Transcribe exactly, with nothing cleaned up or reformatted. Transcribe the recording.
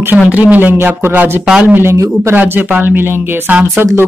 मुख्यमंत्री मिलेंगे, आपको राज्यपाल मिलेंगे, उपराज्यपाल मिलेंगे, सांसद लोग।